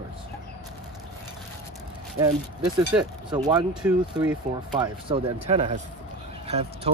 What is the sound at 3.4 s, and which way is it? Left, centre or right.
Speech, centre.